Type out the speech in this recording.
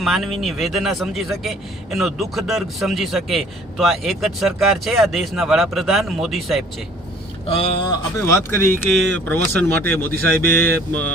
માનવીની વેદના સમજી શકે, એનો દુઃખ દર્દ સમજી શકે, તો આ એક જ સરકાર છે, આ દેશના વડાપ્રધાન મોદી સાહેબ છે. આપણે વાત કરી કે પ્રવાસન માટે મોદી સાહેબે.